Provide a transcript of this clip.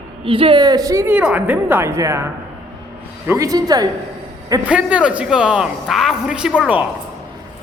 이제 CD로 안 됩니다. 이제 여기 진짜 FM대로 지금 다 flexible로.